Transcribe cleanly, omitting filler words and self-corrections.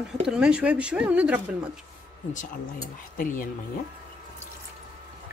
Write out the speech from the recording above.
نحط المية شوية بشوية ونضرب بالمضرب. ان شاء الله. يلا حطي لي المية.